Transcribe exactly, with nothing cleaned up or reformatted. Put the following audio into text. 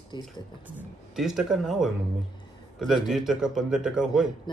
ત્રીસ ટકા. ત્રીસ ટકા ના હોય મમ્મી, કદાચ વીસ ટકા, પંદર ટકા હોય.